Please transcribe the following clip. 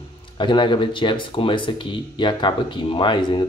Aqui na gaveta de apps começa aqui e acaba aqui, mas ainda